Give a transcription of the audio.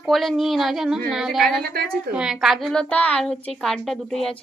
কোলে নিয়ে নাও জানো, নাহলে হ্যাঁ, কাজলতা আর হচ্ছে কার্ডটা দুটোই আছে।